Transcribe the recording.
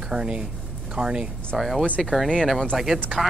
Kearney. Sorry, I always say Kearney, and everyone's like, it's Kearney.